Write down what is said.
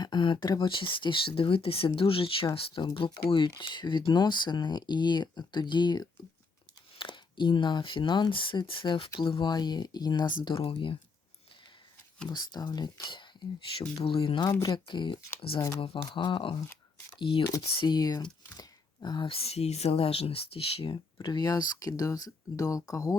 Треба частіше дивитися, дуже часто блокують відносини, і тоді і на фінанси це впливає, і на здоров'я. Бо ставлять, щоб були набряки, зайва вага і оці всі залежності ще, прив'язки до алкоголю.